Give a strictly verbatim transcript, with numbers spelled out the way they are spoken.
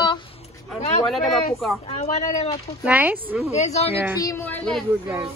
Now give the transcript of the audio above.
And one of them a puka. And one of them a puka. Nice? Mm-hmm. There's only yeah. three more left. Really good, guys.